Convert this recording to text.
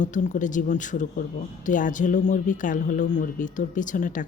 নতুন করে জীবন শুরু করব। তুই আজ হলেও মরবি, কাল হলেও মরবি, তোর পেছনে টাকা।